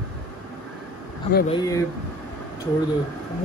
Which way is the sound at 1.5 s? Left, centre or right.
Centre.